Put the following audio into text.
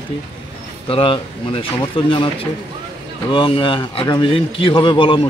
তারা মানে সমর্থন জানাচ্ছে এবং আগামী দিন কি হবে বলা।